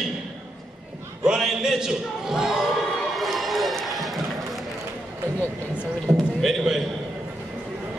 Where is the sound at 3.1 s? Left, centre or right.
Centre.